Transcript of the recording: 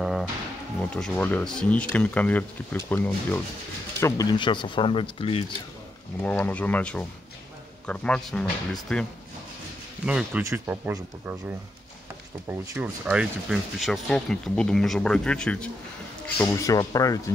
Вот уже Валера с синичками конвертики прикольно он делает. Все, будем сейчас оформлять, клеить. Вован уже начал карт максимум, листы. Ну и включусь попозже, покажу, что получилось. А эти, в принципе, сейчас сохнут. Буду уже брать очередь, чтобы все отправить.